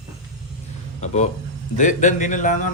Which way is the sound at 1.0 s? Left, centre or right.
Left.